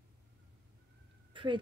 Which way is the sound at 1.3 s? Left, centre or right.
Right.